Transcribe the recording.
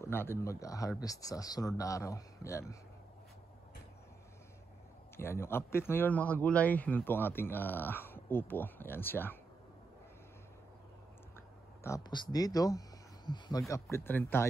Natin mag-harvest sa sunod na araw. Yan. Yan yung update ngayon mga kagulay. Yun po ang ating upo. Ayan siya. Tapos dito, mag-update na rin tayo.